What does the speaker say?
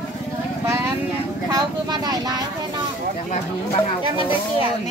ບ້ານເຂົາຄືມາໄດ້ຫຼາຍແท้ເນາະ. ຈັ່ງວ່າຫຸງບໍ່ເຮົາ ຈັ່ງມັນໄດ້ເກືອ.